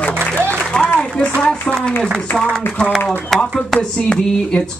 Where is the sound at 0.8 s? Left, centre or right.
Left.